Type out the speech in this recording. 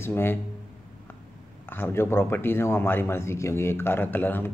इसमें हम जो प्रॉपर्टीज़ हैं वो हमारी मर्ज़ी की होंगी। कार का कलर हम।